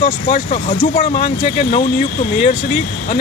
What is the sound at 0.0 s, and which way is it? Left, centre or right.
Speech, left.